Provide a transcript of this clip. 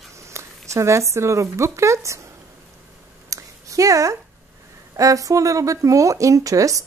So that's the little booklet. Here, for a little bit more interest,